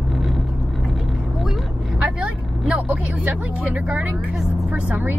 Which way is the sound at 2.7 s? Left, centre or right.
Centre.